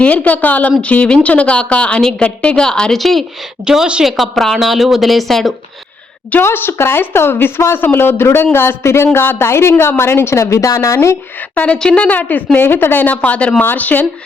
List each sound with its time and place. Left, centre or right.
0.0 s a woman's voice: left
3.0 s speech: centre
3.7 s a woman's voice: centre
4.0 s speech: centre
6.4 s speech: left
9.1 s speech: left
9.4 s speech: left
11.5 s a woman's voice: left